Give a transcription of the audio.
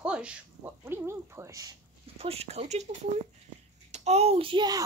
Push? What do you mean push? You pushed coaches before? Oh, yeah.